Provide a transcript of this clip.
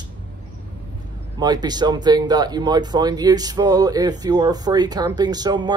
Might be something that you might find useful if you are free camping somewhere.